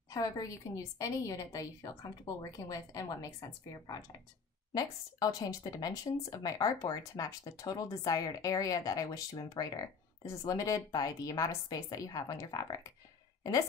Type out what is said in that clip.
However, you can use any unit that you feel comfortable working with and what makes sense for your project. Next, I'll change the dimensions of my artboard to match the total desired area that I wish to embroider. This is limited by the amount of space that you have on your fabric. In this